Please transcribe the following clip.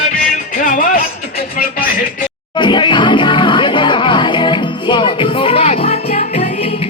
हे आवाज. वा वा, सावकाश.